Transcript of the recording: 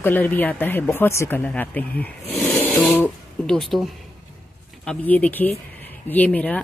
Colour भी आता है, बहुत से कलर आते हैं। तो दोस्तों अब ये देखिए, ये मेरा